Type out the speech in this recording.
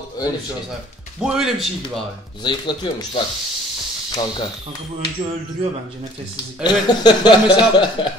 Öyle bir şey. Sahip. Bu öyle bir şey gibi abi. Zayıflatıyormuş bak. Kanka. Kanka bu önce öldürüyor bence nefessizlik. Evet. Ben mesela.